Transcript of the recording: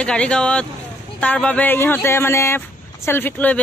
গাড়ী গাঁৱত, তাৰ বাবে ইহঁতে মানে চেলফিত লৈ।